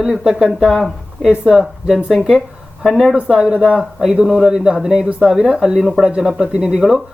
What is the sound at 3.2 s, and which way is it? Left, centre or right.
Speech, centre.